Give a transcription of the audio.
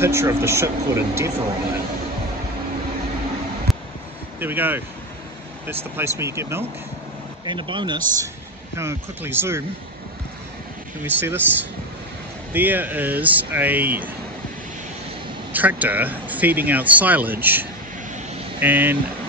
Picture of the ship called Endeavour on it. There we go. That's the place where you get milk. And a bonus, quickly zoom. Can we see this? There is a tractor feeding out silage, and